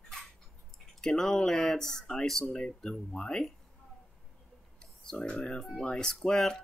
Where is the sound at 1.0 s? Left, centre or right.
Centre.